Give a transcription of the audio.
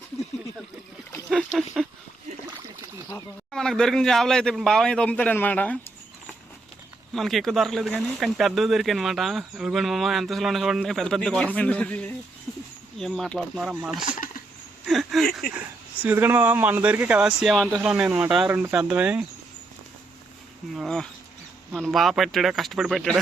మనకు దొరికిన చేపలు అయితే ఇప్పుడు బాగా అయితే అమ్ముతాడు అనమాట. మనకి ఎక్కువ దొరకలేదు కానీ పెద్దవి దొరికాయి అనమాట. ఇదిగోండి మామ, ఎంత ఉన్నాయి చూడండి, పెద్ద పెద్ద కొరమీన్లు. ఏం మాట్లాడుతున్నారమ్మా? ఇదిగోండి మామ, మన దొరికి కదా సేమ్ అంతస్తులో ఉన్నాయి అనమాట, రెండు పెద్దవి. మనం బాగా పట్టాడు, కష్టపడి పట్టాడు.